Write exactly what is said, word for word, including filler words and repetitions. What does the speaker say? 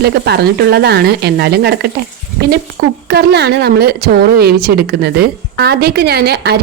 പറഞ്ഞിട്ടുള്ളതാണ്, എന്നാലും കിടക്കട്ടെ. പിന്നെ കുക്കറിലാണ് നമ്മൾ ചോറ് വേവിച്ചെടുക്കുന്നത്. ആദ്യമൊക്കെ ഞാൻ അരി.